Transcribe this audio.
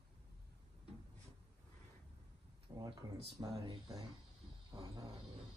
Well, I couldn't smell anything. Oh no, I will.